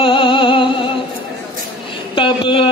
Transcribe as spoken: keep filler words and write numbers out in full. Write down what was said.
तब।